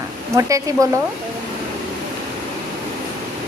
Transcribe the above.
મોટેથી બોલો.